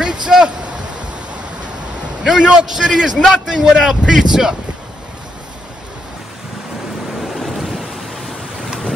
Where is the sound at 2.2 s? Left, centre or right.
Centre.